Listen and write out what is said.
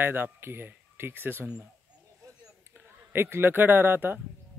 शायद आपकी है, ठीक से सुनना। एक लकड़हारा था।